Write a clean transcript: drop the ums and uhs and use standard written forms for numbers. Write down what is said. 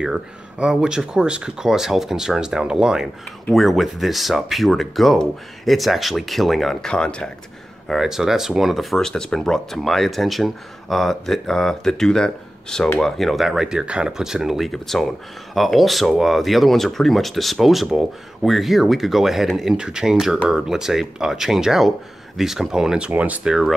Here, which of course could cause health concerns down the line, where with this Pure2Go, it's actually killing on contact. All right, so that's one of the first that's been brought to my attention that do that. So, you know, that right there kind of puts it in a league of its own. Also, the other ones are pretty much disposable, where here we could go ahead and interchange or let's say change out these components once they're